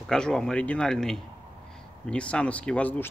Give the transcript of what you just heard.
Покажу вам оригинальный ниссановский воздушный.